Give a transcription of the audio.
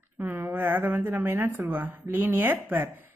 அதை வந்து நம்ம என்னன்னு சொல்லுவோம்? லீனியர் பேர்.